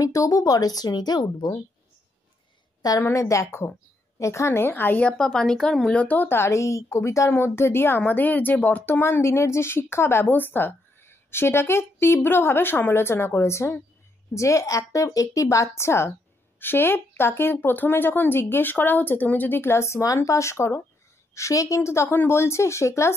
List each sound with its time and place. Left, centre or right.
0.0 s speech: left
3.0 s a woman's voice: left
5.1 s speech: centre
6.0 s speech: left
6.3 s speech: left
9.0 s a woman's voice: left
15.8 s a woman's voice: left